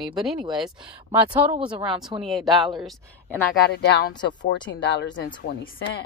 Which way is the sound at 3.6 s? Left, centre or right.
Left.